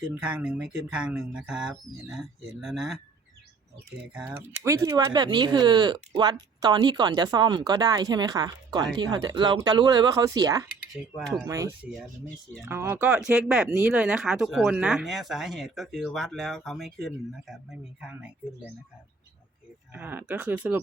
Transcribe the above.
ขึ้นข้างหนึ่งไม่ขึ้นข้างหนึ่งนะครับเนี่ยนะเห็นแล้วนะ โอเคครับ วิธีวัดแบบนี้คือวัดตอนที่ก่อนจะซ่อมก็ได้ใช่ไหมคะ ก่อนที่เขาจะเราจะรู้เลยว่าเขาเสีย เช็คว่า ถูกไหม เขาเสียหรือไม่เสียนะ อ๋อ ก็เช็คแบบนี้เลยนะคะ ทุกคนนะ ส่วตัวเนี้ยสาเหตุก็คือวัดแล้วเขาไม่ขึ้นนะครับ ไม่มีข้างไหนขึ้นเลยนะครับโอเคครับ ก็คือสรุป